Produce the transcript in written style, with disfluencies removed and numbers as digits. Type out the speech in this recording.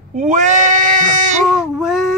Way! Oh, way.